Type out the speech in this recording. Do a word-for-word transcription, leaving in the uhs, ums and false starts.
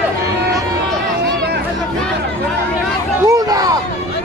Una!